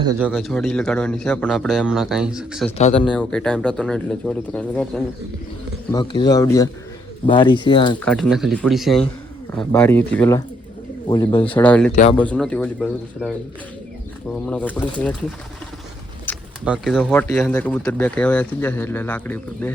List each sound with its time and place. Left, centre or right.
0.0 s speech: centre
0.3 s speech: centre
2.7 s speech: left
3.1 s speech: centre
7.9 s speech: centre
11.5 s speech: centre
14.4 s speech: centre
16.2 s speech: centre